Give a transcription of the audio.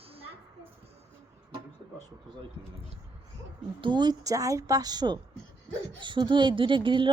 2-4-500 শুধু এই দুইটা গ্রিল।